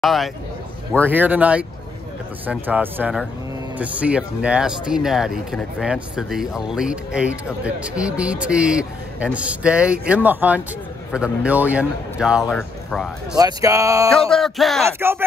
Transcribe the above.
All right, we're here tonight at the Cintas Center to see if Nasty Natty can advance to the Elite Eight of the TBT and stay in the hunt for the $1 million prize. Let's go! Go Bearcats! Let's go.